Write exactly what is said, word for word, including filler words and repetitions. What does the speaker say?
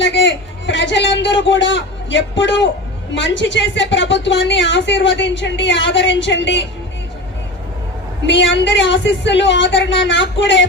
అలాగే ప్రజలందరూ కూడా ఎప్పుడూ మంచి చేసే ప్రభుత్వాన్ని ఆశీర్వదించండి, ఆదరించండి. మీ అందరి ఆశీస్సులు, ఆదరణ నాకు కూడా.